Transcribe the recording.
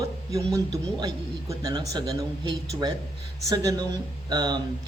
Yung mundo mo ay iikot na lang sa ganong hatred, sa ganong